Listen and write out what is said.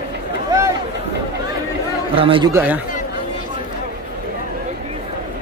Ramai juga ya.